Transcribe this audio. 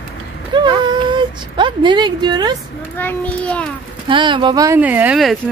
Kıvanç. Bak nereye gidiyoruz? Babaanneye. Ha, babaanneye, evet.